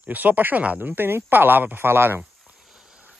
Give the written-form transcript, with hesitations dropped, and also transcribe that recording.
Eu sou apaixonado, não tem nem palavra pra falar não.